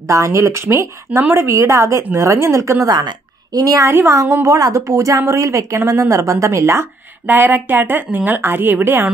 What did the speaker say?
ധാന്യലക്ഷ്മി നമ്മുടെ വീടാകെ നിറഞ്ഞു നിൽക്കുന്നതാണ്. ഇനി അരി വാങ്ങുമ്പോൾ അത് പൂജാമുറിയിൽ വെക്കണമെന്ന് നിർബന്ധമില്ല. ഡയറക്റ്റായിട്ട് നിങ്ങൾ അരി എവിടെയാണോ